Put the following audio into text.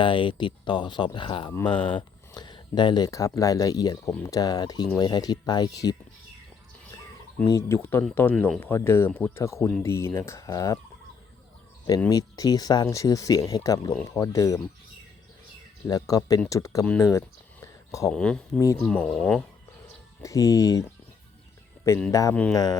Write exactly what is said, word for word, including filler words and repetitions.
ติดต่อสอบถามมา ได้เลยครับ รายละเอียดผมจะทิ้งไว้ให้ที่ใต้คลิป มีดยุคต้นๆหลวงพ่อเดิมพุทธคุณดีนะครับ เป็นมีดที่สร้างชื่อเสียงให้กับหลวงพ่อเดิม แล้วก็เป็นจุดกำเนิด ของมีดหมอ ที่ เป็นด้ามงา